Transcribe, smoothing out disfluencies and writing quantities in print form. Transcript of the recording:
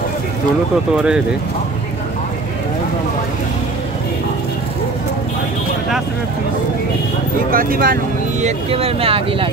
दोनों तो तोरे रे। 50 रुपये पीस। ई कथी बानू, ई एके बेर में आगे लागी।